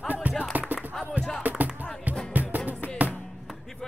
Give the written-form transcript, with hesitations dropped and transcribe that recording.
Avoya, avoya.